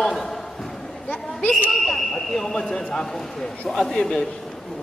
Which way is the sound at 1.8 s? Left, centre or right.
Centre.